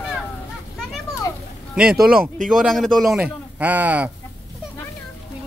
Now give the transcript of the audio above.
Ni tolong, tiga orang kena tolong ni. Ha.